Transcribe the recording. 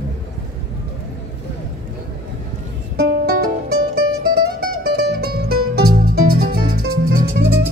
(no speech)